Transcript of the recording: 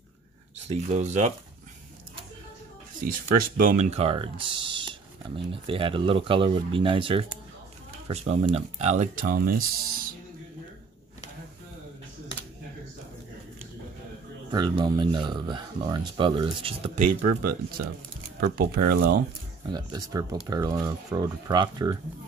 Sleeve those up. These first Bowman cards. I mean, if they had a little color, it would be nicer. First Bowman of Alek Thomas. First Bowman of Lawrence Butler. It's just a paper, but it's a purple parallel. I got this purple parallel of Ford Proctor.